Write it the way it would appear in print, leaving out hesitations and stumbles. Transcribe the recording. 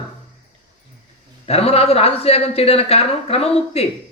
ధర్మరాజు రాజసూయాగం చేయడానికి కారణం క్రమముక్తి.